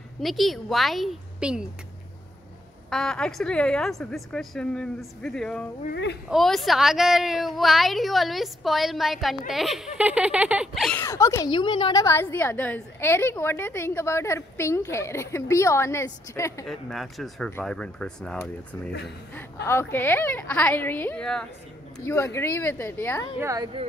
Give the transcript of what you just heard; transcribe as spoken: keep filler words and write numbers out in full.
Nikki, why pink? Uh, actually, I answered this question in this video. Oh, Sagar, why do you always spoil my content? Okay, you may not have asked the others. Eric, what do you think about her pink hair? Be honest. It, it matches her vibrant personality. It's amazing. Okay, Irene? Yeah. You agree with it, yeah? Yeah, I do.